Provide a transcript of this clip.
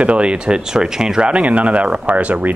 Ability to sort of change routing, and none of that requires a